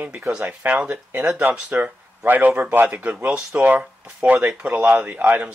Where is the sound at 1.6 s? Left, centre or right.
Right.